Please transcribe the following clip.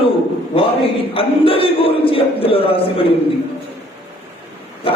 వారి అందరి గురించి అందులో రాసిబడి ఉంది.